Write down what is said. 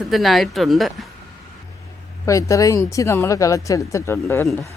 ത്തിനായിട്ടുണ്ട്. അപ്പോൾ ഇത്രയും ഇഞ്ചി നമ്മൾ കിളച്ചെടുത്തിട്ടുണ്ട് കണ്ടോ.